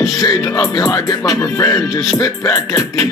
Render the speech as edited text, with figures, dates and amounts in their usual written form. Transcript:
Shades of ugly, how I get my revenge and spit back at these.